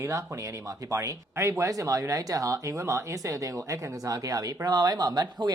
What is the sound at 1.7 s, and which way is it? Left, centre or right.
Speech, right.